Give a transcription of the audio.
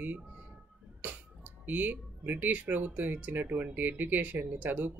ఈ బ్రిటిష్ ప్రభుత్వం ఇచ్చినటువంటి ఎడ్యుకేషన్ని చదువుకు.